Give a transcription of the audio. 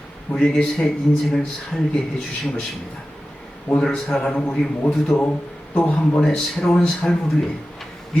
우리에게 새 인생을 살게 해주신 것입니다. 오늘을 살아가는 우리 모두도 또 한 번의 새로운 삶을 위해.